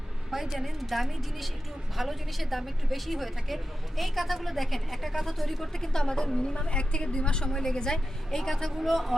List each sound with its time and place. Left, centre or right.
0.3 s a woman's voice: centre
5.7 s a woman's voice: centre
7.5 s a woman's voice: centre